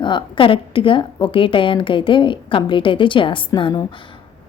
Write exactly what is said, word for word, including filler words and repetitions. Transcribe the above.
కరెక్ట్గా ఒకే టయానికి అయితే కంప్లీట్ అయితే చేస్తున్నాను.